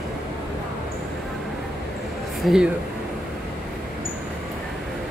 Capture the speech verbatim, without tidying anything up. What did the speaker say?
飞了。